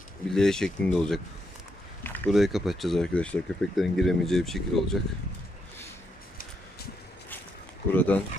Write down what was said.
Bir L şeklinde olacak. Burayı kapatacağız arkadaşlar. Köpeklerin giremeyeceği bir şekilde olacak. Buradan.